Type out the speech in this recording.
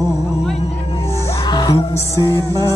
Lungsetna.